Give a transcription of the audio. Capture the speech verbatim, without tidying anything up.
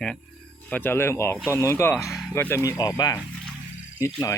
นะก็จะเริ่มออกต้นนู้นก็ก็จะมีออกบ้าง นิดหน่อย